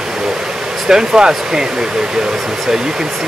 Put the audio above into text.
Stoneflies can't move their gills, and so you can see